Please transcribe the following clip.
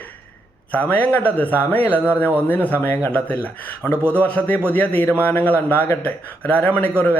സമയം കണ്ടെത്ത്. സമയമില്ലെന്ന് പറഞ്ഞാൽ ഒന്നിനും സമയം കണ്ടെത്തില്ല. അതുകൊണ്ട് പുതുവർഷത്തിൽ പുതിയ തീരുമാനങ്ങൾ ഉണ്ടാകട്ടെ. ഒരു അരമണിക്കൂർ.